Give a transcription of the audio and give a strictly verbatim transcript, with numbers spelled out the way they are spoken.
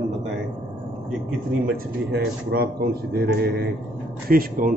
बताएं ये कितनी मछली है, खुराक कौन सी दे रहे हैं, फिश कौन।